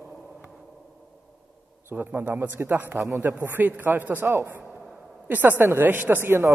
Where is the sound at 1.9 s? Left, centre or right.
Right.